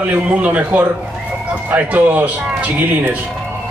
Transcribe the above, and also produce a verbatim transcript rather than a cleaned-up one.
Un mundo mejor a estos chiquilines.